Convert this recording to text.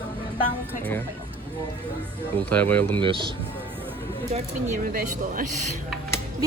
Ben Ulta'ya çok bayıldım. Ulta'ya bayıldım diyorsun. 4025 dolar.